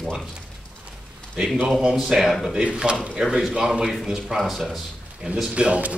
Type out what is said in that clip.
Want. They can go home sad, but everybody's gone away from this process and this bill.